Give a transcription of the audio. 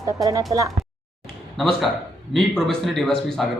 करण्यात आला. नमस्कार, मी प्रोबेशनरी DYSP सागर.